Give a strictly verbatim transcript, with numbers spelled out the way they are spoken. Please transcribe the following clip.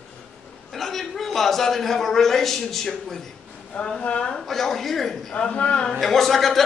And I didn't realize I didn't have a relationship with him. Uh-huh. Are y'all hearing me? Uh-huh. And once I got that